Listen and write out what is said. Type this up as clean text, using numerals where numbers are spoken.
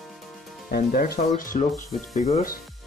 And that's how it looks with figures.